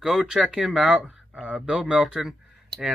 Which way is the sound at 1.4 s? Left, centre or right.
Centre.